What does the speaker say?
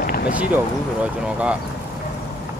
မရှိတော့ဘူးဆိုတော့ ကျွန်တော်က